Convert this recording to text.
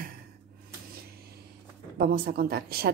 Vamos a contar. Ya